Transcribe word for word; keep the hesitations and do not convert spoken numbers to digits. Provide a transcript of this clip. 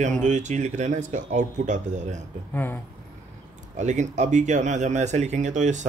हम जो ये चीज़ लिख रहे हैं ना, इसका आउटपुट आता जा रहा है यहाँ पे। हाँ। लेकिन अभी क्या है ना, जब हम ऐसे लिखेंगे तो ये।